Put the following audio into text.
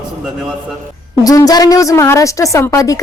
धन्यवाद सर. झुंजार न्यूज महाराष्ट्र संपादिका.